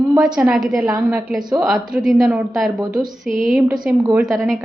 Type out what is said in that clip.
ತುಂಬ ಚೆನ್ನಾಗಿದೆ long necklace. ಹತ್ರದಿಂದ ನೋಡ್ತಾ ಇರ್ಬೋದು, same to same gold ಥರನೇ.